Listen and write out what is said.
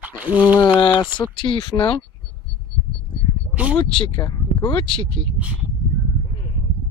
Na, so tief, ne? Gut, Chica. Gut, Chiki.